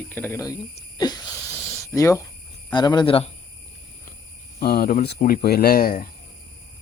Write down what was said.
കിടക്കിട. Leo, ആരോമൽ എന്തിനാ? ആ, ആരോമൽ സ്കൂളിൽ പോയല്ലേ?